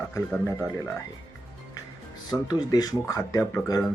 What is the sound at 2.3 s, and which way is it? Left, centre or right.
Speech, centre.